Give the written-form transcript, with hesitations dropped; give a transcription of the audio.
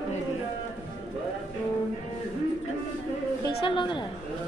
कैसा लग रहा है?